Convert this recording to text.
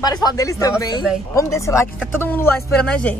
Para de falar deles também. Véi. Vamos descer lá, que tá todo mundo lá esperando a gente.